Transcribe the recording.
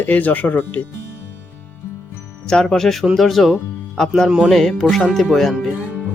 এই যশোর রোডটি। চারপাশের সৌন্দর্য আপনার মনে প্রশান্তি বয়ে আনবে।